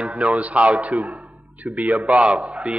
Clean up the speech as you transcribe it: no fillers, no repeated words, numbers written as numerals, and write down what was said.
Knows how to be above the